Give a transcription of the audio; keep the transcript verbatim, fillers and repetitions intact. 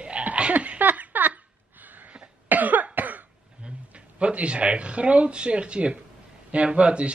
Wat is hij groot, zegt Chip. En wat is